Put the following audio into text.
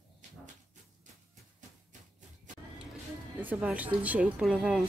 Zobaczcie, dzisiaj upolowałam.